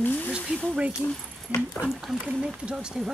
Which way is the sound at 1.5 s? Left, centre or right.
Right.